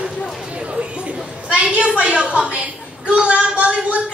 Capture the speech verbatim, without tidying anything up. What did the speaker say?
Thank you for your comment. Good luck, Bollywood.